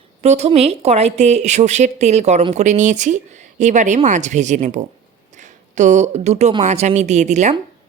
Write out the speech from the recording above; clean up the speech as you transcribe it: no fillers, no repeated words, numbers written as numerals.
প্রথমে কড়াইতে সর্ষের তেল গরম করে নিয়েছি, এবারে মাছ ভেজে নেব। তো দুটো মাছ আমি দিয়ে দিলাম।